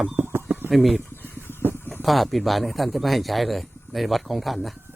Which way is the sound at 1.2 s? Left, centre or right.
Left.